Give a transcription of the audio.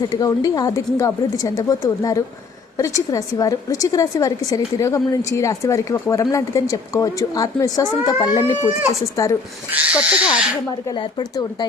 ఉండి ఆర్థికంగా అభివృద్ధి చెందబోతూ ఉన్నారు. వృశ్చిక రాశి వారు. వృశ్చిక రాశి వారికి శని తిరోగమనం నుంచి రాశి వారికి ఒక వరం లాంటిదని చెప్పుకోవచ్చు. ఆత్మవిశ్వాసంతో పనులన్నీ పూర్తి చేసిస్తారు. కొత్తగా ఆర్థిక మార్గాలు ఏర్పడుతూ ఉంటాయి.